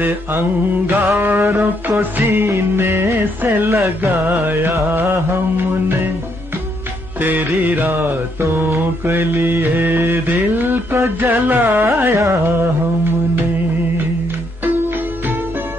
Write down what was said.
अंगारों को सीने से लगाया हमने, तेरी रातों के लिए दिल को जलाया हमने।